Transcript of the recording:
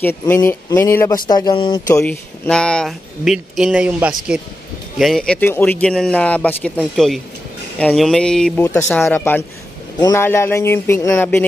May nilabas tagang Choi na built-in na yung basket. Ganyan, ito yung original na basket ng Choi. Yan, yung may butas sa harapan. Kung naalala nyo yung pink na.